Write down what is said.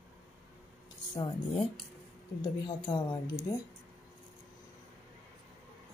Bir saniye. Burada bir hata var gibi.